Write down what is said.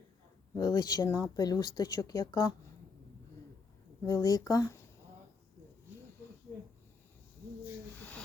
Величина пелюсточок яка велика.